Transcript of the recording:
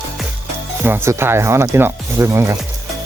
หลังสุดท้ายเขานะพี่น้องไปเมืองกัน